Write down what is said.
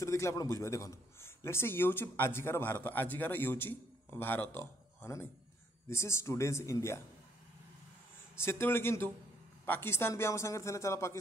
ଦେଖିଲେ ଆପଣ ବୁଝିବେ। ଦେଖନ୍ତୁ, ଲେଟ୍ସ ଇଏ ହେଉଛି ଆଜିକାର ଭାରତ, ଆଜିକାର ଇଏ ହେଉଛି ଭାରତ, ହଁ ନା ନାଇଁ? This is today's India. ସେତେବେଳେ କିନ୍ତୁ ପାକିସ୍ତାନ ବି ଆମ ସାଙ୍ଗରେ ଥିଲା। ଚାଲ।